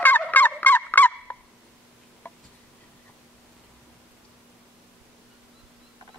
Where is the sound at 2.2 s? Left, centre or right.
Left.